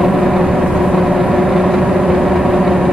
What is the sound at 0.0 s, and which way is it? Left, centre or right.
Vehicle, centre.